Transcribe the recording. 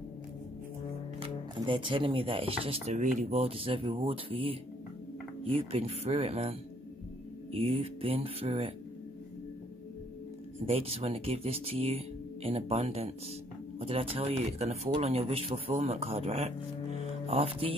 And they're telling me that it's just a really well-deserved reward for you. You've been through it, man. You've been through it. And they just want to give this to you in abundance. What did I tell you? It's going to fall on your wish fulfillment card, right? After